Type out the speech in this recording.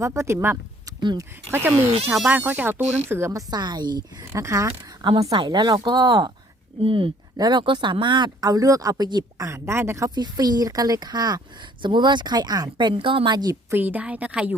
ว่าป้าติ๋มอะ เขาจะมีชาวบ้านเขาจะเอาตู้หนังสือมาใส่นะคะ เอามาใส่แล้วเราก็สามารถเอาเลือกเอาไปหยิบอ่านได้นะคะฟรีๆกันเลยค่ะ สมมุติว่าใครอ่านเป็นก็มาหยิบฟรีได้นะคะอยู่